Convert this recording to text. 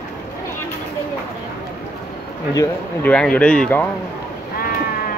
Vừa ăn vừa đi gì có.